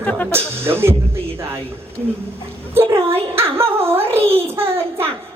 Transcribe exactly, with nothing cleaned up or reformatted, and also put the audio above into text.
เดี๋ยวเมียก็ตีตาย เรียบร้อย อ่ะมโหรีเชิญจ้ะ